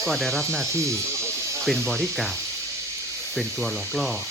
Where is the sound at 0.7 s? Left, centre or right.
Right.